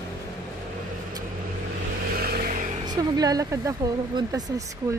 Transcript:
So maglalakad ako papunta sa school.